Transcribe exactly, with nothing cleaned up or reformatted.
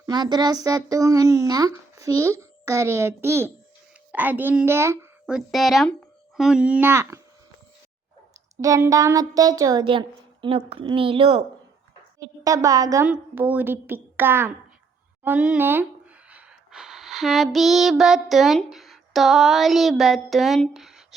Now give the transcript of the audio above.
മദ്രസത്തുഹുന്ന ഫി ഖർയതി. അതിന്റെ ഉത്തരം ഹുന്ന. രണ്ടാമത്തെ ചോദ്യം, നുക്മിലു. വിട്ട ഭാഗം പൂരിപ്പിക്കാം. ഒന്ന്, ഹബീബത്തുൻ ത്വാലിബത്തുൻ.